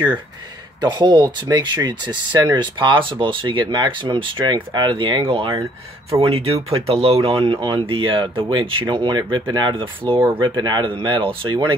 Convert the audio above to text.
The hole to make sure it's as center as possible so you get maximum strength out of the angle iron for when you do put the load on the winch. You don't want it ripping out of the floor, ripping out of the metal. So you want to